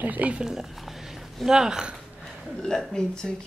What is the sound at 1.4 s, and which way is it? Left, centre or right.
Speech, centre.